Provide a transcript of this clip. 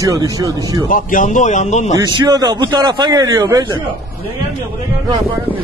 Düşüyor, düşüyor, düşüyor. Bak yandı o, yandı onlar. Düşüyor da bu tarafa geliyor beyler. Buraya gelmiyor, buraya gelmiyor.